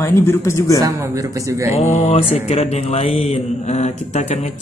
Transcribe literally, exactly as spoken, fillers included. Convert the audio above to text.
Ini biru pes juga. Sama biru pes juga. ini. Oh, Saya kira ada yang lain. Uh, kita akan ngecek.